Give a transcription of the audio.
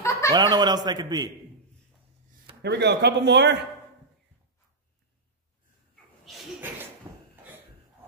Well, I don't know what else that could be. Here we go, a couple more.